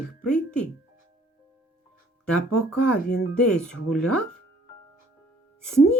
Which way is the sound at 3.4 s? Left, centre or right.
Centre.